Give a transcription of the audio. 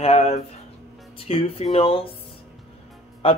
I have two females up.